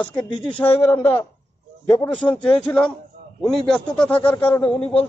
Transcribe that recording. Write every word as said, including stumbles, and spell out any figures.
আজকে ডিজি সাহেবের আমরা ডেপুটেশন চেয়েছিলাম, উনি ব্যস্ততা থাকার কারণে উনি বল।